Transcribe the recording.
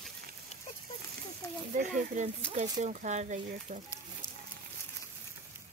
देखिए फ्रेंड्स कैसे उखाड़ रही है सब।